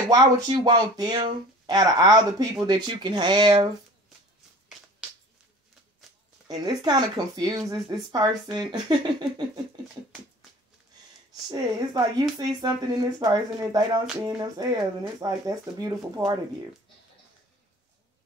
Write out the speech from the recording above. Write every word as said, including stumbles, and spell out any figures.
Why would you want them out of all the people that you can have? And this kind of confuses this person. Shit, it's like you see something in this person that they don't see in themselves. And it's like, that's the beautiful part of you.